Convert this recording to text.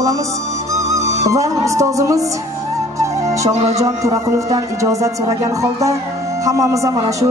Qolamiz va ustozimiz Shomurodjon To'raqulovdan ijozat so'ragan holda hammamiz mana shu.